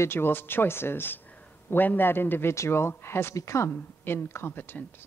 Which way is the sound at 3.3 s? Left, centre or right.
Left.